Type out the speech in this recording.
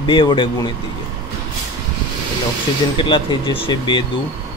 બે વડે ગુણી દઈએ એટલે ઓક્સિજન કેટલા થઈ જશે? બે દુ.